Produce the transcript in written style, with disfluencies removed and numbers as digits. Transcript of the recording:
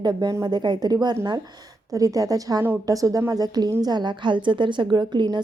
डब्यांमध्ये काहीतरी भरणार. तर इथे आता छान ओटासुद्धा माझा क्लीन झाला. खालचं तर सगळं क्लीनच.